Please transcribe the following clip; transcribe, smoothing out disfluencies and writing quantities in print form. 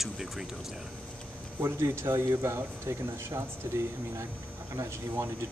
Two big free throws down. What did he tell you about taking those shots? Did he? I mean, I imagine he wanted to.